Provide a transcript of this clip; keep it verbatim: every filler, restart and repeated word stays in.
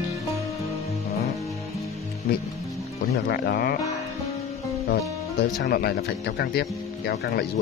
Đó. Mịn, cuốn ngược lại đó. Rồi tới sang đoạn này là phải kéo căng tiếp, kéo căng lại duỗi.